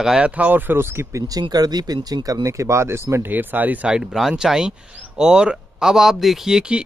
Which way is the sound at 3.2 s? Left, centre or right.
Right.